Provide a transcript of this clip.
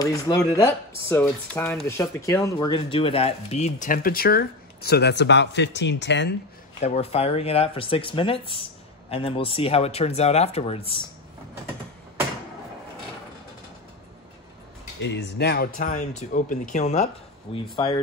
These loaded up, so it's time to shut the kiln. We're gonna do it at bead temperature. So that's about 1510 that we're firing it at for 6 minutes. And then we'll see how it turns out afterwards. It is now time to open the kiln up. We fired